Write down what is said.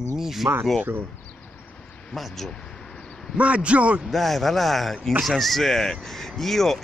Magnifico. Marzo. Maggio. Maggio! Dai, va là, in Sansè. Io.